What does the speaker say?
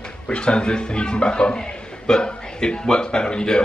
Which turns the heating back on, but it works better when you do it.